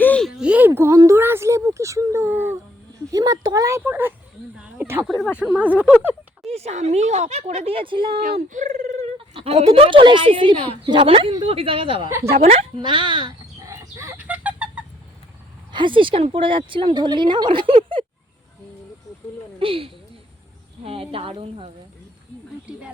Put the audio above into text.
এই গন্ধরাজ লেবু কি সুন্দর। এমা তলায় পড়ে, ঠাকুরের বাসন মাজবো। ইস, আমি অফ করে দিয়েছিলাম। কত দূর চলে এসেছি, স্লিপ। যাবো না? কিন্তু ওই জায়গা যাবা। যাবো না। না। হাসিস কেন? পড়ে যাচ্ছিলাম, ধরলি না আবার। হ্যাঁ, দারুণ হবে।